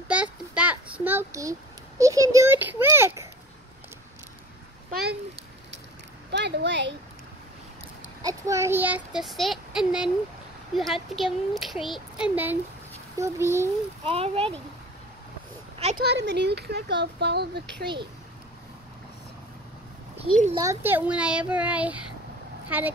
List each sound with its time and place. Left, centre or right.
0.1 s a sound: centre
6.3 s speech: right
8.2 s a child's voice: centre
14.0 s speech: right
16.0 s speech: right
20.5 s a child's voice: centre